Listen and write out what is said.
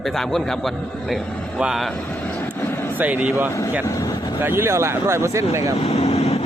ไปถามคนขับก่อนนี่ว่า ใส่ดีบ่แคทแต่อยู่แล้วละ100%นะครับ